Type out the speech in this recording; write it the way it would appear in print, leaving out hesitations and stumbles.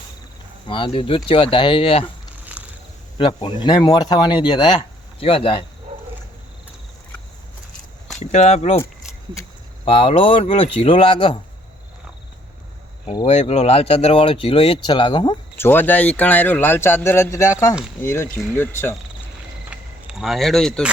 મહાદેવ જો ચેવા જાય, પેલા ભૂંડને મોર થવા નહીં દેતા હે. ચેવા જાય પેલો પાવલો ને પેલો ચીલો લાગે. ઓય, પેલો લાલ ચાદર વાળો ચીલો એ જ છે લાગે હો. જો જાય ઈ કણ આયરો લાલ ચાદર જ રાખે ને, એ રહ્યો ચીલો જ છે. હા, હેડો એ તો.